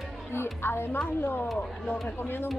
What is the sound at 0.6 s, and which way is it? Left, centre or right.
Speech, left.